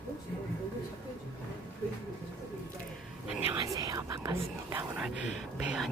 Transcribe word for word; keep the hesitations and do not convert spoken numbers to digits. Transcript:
안녕하세요. 반갑습니다. 오늘 배현.